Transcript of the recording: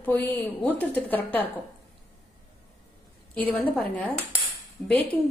போய் ஊற்றுறதுக்கு கரெக்டாக இருக்கும். இது வந்து பாருங்க, பேக்கிங்.